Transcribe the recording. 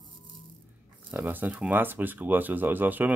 Sai bastante fumaça, por isso que eu gosto de usar o exaustor.